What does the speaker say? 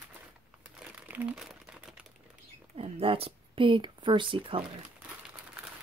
And that's big versicolor.